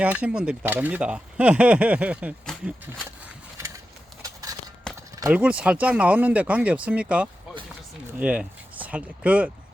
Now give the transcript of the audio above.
하신 분들이 다릅니다. 얼굴 살짝 나오는데 관계 없습니까? 괜찮습니다. 예.